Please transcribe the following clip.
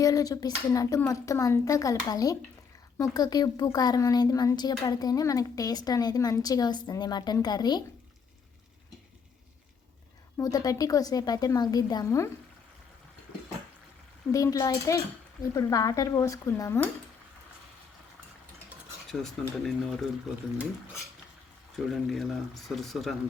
వీడియోలో చూపిస్తున్నట్టు మొత్తం అంతా కలపాలి. ముక్కకి ఉప్పు కారం అనేది మంచిగా పడితేనే మనకి టేస్ట్ అనేది మంచిగా వస్తుంది మటన్ కర్రీ. మూత పెట్టి కొద్దిసేపు అయితే మగ్గిద్దాము. దీంట్లో అయితే ఇప్పుడు వాటర్ పోసుకుందాము. చూస్తుంటే నేను నోరు ఊరిపోతుంది. చూడండి ఎలా సురసుర.